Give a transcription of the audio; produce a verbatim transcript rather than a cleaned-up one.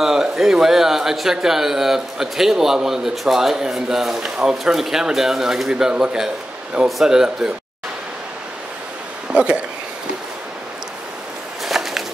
Uh, anyway, uh, I checked out a, a table I wanted to try, and uh, I'll turn the camera down and I'll give you a better look at it. And we'll set it up too. Okay.